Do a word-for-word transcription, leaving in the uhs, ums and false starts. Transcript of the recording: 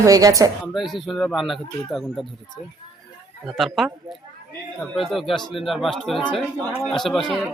হয়ে গেছে। আমরা এসে শুনলাম রান্না করতে করতে আগুনটা ধরেছে। আচ্ছা, তারপর? তারপরে তো gas cylinder burst করেছে আশেপাশে।